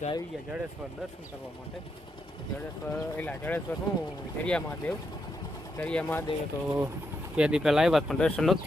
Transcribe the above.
આવી ગયા જડેશ્વર દર્શન કરવા માટે. જડેશ્વર એટલે જડેશ્વર શું, ઝરિયા મહાદેવ. ઝરિયા મહાદેવ તો 2 દી પહેલાં આવ્યા પણ દર્શન નહોતું.